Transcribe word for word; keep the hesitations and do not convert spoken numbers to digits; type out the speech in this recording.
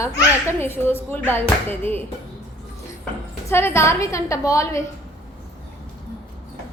నువ్వు ఎక్కడ నీ shoe school bag పెట్టేది? సరే, దార్విక్ అంట బాల్ వే.